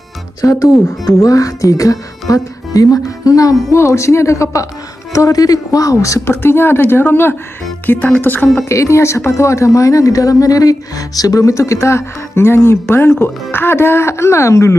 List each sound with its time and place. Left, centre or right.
0.4 s speech: left
3.7 s speech: left
6.2 s speech: left
8.6 s speech: left